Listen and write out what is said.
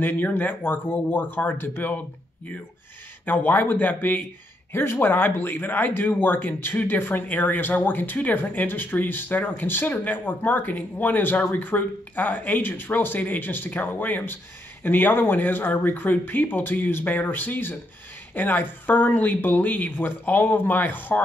Then your network will work hard to build you. Now, why would that be? Here's what I believe, and I do work in two different areas. I work in two different industries that are considered network marketing. One is I recruit agents, real estate agents to Keller Williams, and the other one is I recruit people to use Banner Season. And I firmly believe with all of my heart